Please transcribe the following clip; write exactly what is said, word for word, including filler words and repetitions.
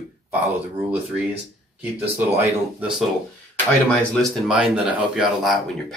Follow the rule of threes. Keep this little item, this little itemized list in mind. That'll help you out a lot when you're